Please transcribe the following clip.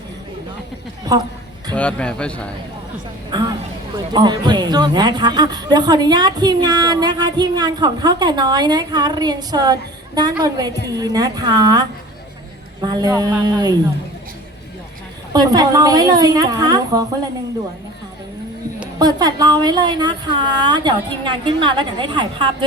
เพราะ เปิดแม่ไฟฉาย อ่ะโอเคนะคะอ่ะเดี๋ยวขออนุญาตทีมงานนะคะ ทีมงานของเถ้าแก่น้อยนะคะ เรียนเชิญด้านบนเวทีนะคะ มาเลย เปิดแฟลชรอไว้เลยนะคะ หนูขอคนละหนึ่งดวงนะคะเด้อ เปิดแฟลชรอไว้เลยนะคะ เดี๋ยวทีมงานขึ้นมาแล้วเดี๋ยวได้ถ่ายภาพด้วย